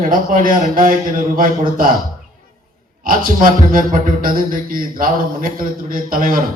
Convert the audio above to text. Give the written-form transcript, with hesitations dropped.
எடப்பாடியார் 2500 ரூபாய் கொடுத்தார். ஆட்சி மாற்றம் ஏற்பட்டு விட்டது. இன்றைக்கு திராவிட முன்னேற்றத்தினுடைய தலைவர்.